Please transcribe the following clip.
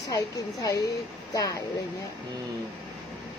ใช้กินใช้จ่ายอะไรเงี้ย อืม